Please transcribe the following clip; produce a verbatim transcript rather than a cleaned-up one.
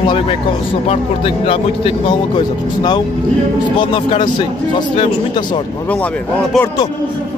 Vamos lá ver como é que corre a segunda parte. O Porto tem que melhorar muito e tem que mudar alguma coisa, porque senão isto pode não ficar assim. Só se tivermos muita sorte. Mas vamos lá ver. Vamos lá, Porto!